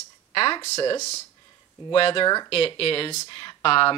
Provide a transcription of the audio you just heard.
Axis, whether it is